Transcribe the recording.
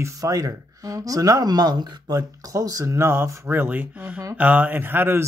Fighter. So not a monk, but close enough, really. And Hadozee